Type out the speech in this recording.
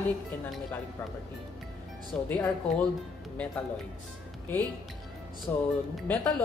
And non-metallic property. So they are called metalloids. Okay? So metalloids.